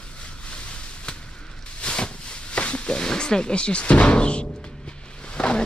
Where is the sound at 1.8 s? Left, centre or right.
Left.